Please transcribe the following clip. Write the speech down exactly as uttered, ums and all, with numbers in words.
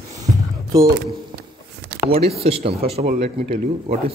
So what is system? First of all, let me tell you what is.